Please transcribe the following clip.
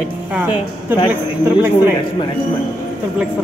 Triple X. X-Men. Triple X.